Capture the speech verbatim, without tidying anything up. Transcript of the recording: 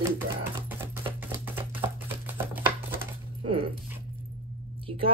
Libra. Hmm. You got